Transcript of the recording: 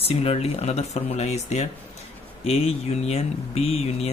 Similarly, another formula is there, A union B union.